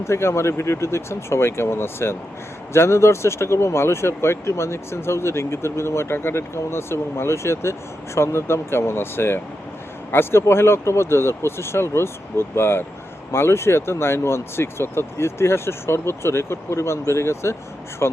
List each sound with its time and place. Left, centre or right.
0.0 s speech: left